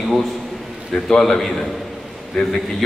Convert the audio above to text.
Amigos de toda la vida, desde que yo